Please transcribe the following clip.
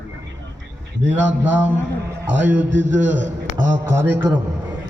નિનાદ ધામ આયોજિત આ કાર્યક્રમ.